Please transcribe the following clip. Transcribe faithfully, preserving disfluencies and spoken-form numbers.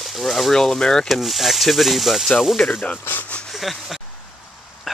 A real American activity, but uh, we'll get her done.